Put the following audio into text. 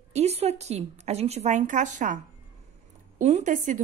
Isso aqui, a gente vai encaixar um tecido.